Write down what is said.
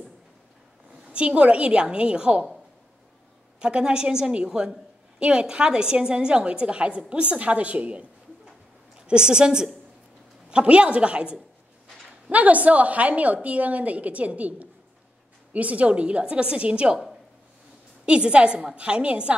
经过了一两年以后，她跟她先生离婚，因为她的先生认为这个孩子不是他的血缘，是私生子，他不要这个孩子。那个时候还没有 DNA 的一个鉴定，于是就离了。这个事情就一直在什么台面上。